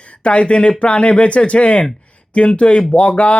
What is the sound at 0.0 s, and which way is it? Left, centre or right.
Speech, left.